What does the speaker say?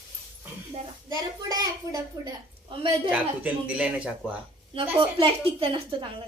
जरा पुढे आहे, पुढं पुढं. चाकू ते दिलाय ना चाकू हा. नको, प्लॅस्टिकचा नसतो चांगला.